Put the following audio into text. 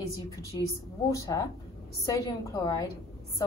Is you produce water, sodium chloride,